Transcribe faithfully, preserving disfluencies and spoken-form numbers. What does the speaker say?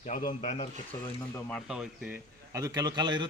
ಯಾವುದೋ ಒಂದು ಬ್ಯಾನರ್ ಕಟ್ಸೋದು, ಇನ್ನೊಂದು ಮಾಡ್ತಾ ಹೋಗ್ತೀವಿ. ಅದು ಕೆಲವು ಕಾಲ ಇರುತ್ತೆ.